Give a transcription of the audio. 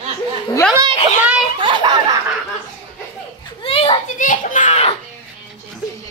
Rong ai Khmer.